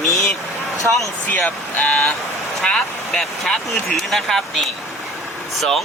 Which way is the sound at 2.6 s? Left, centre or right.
Centre.